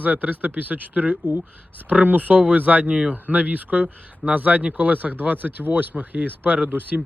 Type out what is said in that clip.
354U з примусовою задньою навіскою. На задніх колесах 28 і спереду 7.